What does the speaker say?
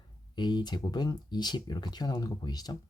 a 제곱은 20 이렇게 튀어나오는 거 보이시죠?